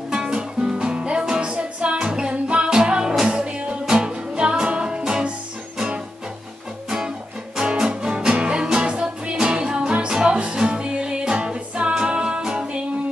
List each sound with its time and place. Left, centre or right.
0.1 s music: centre
6.9 s music: centre